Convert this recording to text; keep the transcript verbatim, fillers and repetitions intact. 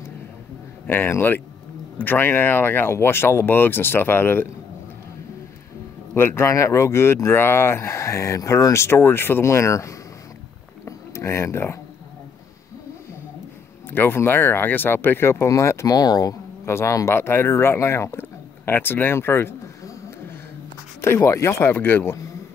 And let it drain out. I got washed all the bugs and stuff out of it. Let it drain out real good and dry, and put her in storage for the winter. And uh, go from there. I guess I'll pick up on that tomorrow, 'cause I'm about tattered right now. That's the damn truth. Tell you what, y'all have a good one.